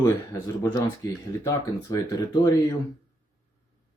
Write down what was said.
Азербайджанський літак над своєю територією.